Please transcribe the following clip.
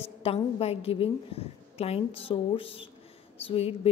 Tongue by giving client sour, sweet,